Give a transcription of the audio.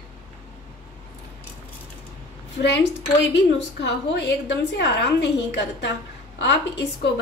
Friends, कोई भी नुस्खा हो एकदम से आराम नहीं करता। आप इसको